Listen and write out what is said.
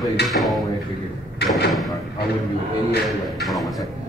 Play this ball right here. I wouldn't do it any other way. Hold on one second.